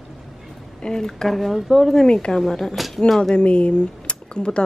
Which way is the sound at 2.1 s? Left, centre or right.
Left.